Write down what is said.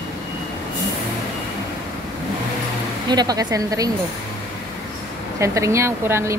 Ini udah pakai centering tuh. Centeringnya ukuran